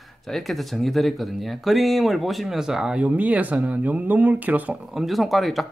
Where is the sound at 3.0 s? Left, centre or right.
Right.